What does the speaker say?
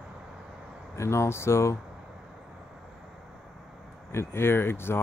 And also an air exhaust.